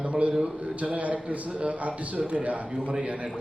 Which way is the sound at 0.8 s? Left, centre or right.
Right.